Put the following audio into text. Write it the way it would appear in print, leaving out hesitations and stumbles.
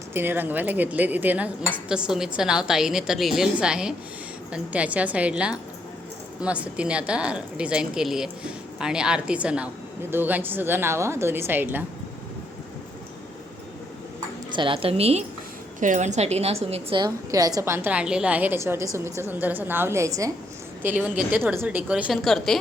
तिने रंगवायला घेतले. इथे ना मस्त सुमितचं नाव ताईने तर लिहिलेलंच आहे, पण त्याच्या साईडला मस्त तिने आता डिझाईन केली आहे आणि आरतीचं नाव, म्हणजे दोघांची सुद्धा नावं दोन्ही साईडला. चला, आता मी केळवणसाठी ना सुमितचं केळाचं पान तर आणलेलं आहे, त्याच्यावरती सुमितचं सुंदर असं नाव लिहायचं आहे, ते लिहून घेते, थोडंसं डेकोरेशन करते.